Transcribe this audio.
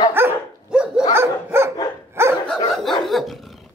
(no speech)